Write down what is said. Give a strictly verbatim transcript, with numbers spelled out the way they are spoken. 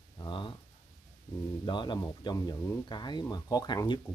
Đó. Đó là một trong những cái mà khó khăn nhất của.